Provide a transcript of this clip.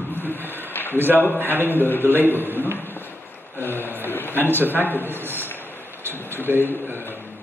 Without having the label, you know? And it's a fact that this is today.